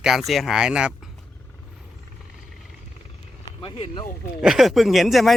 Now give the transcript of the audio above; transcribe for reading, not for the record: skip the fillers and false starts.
การเสียหายนะครับ มาเห็นแล้วโอ้โห เพิ่งเห็นใช่ไหม